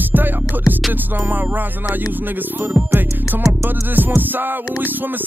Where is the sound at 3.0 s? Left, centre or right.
Right.